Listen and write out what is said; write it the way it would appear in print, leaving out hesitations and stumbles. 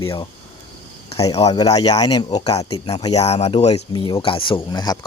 เดียว ไข่อ่อนเวลาย้ายเนี่ยโอกาสติดนางพญามาด้วยมีโอกาสสูงนะครับ